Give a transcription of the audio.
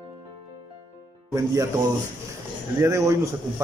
Buen día a todos. El día de hoy nos acompaña.